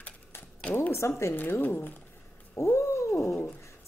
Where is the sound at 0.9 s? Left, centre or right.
Left.